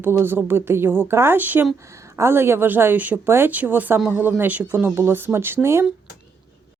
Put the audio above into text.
Було зробити його кращим, але я вважаю, що печиво, саме головне, щоб воно було смачним.